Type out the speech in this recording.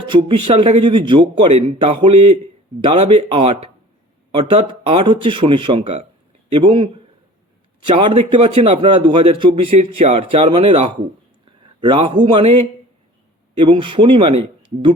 24 সালটাকে যদি যোগ করেন তাহলে দাঁড়াবে 8, অর্থাৎ 8 হচ্ছে শনির সংখ্যা। এবং 4 দেখতে পাচ্ছেন আপনারা 2024-এর 4, 4 মানে রাহু, রাহু মানে এবং শনি মানে।